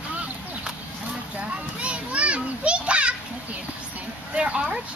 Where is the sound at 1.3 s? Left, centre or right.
Right.